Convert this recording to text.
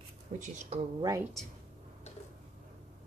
which is great.